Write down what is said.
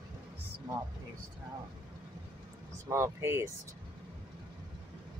Small paced town. Small paced.